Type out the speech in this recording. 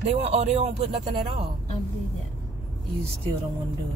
They won't. Oh, they won't put nothing at all. I believe that. You still don't want to do it.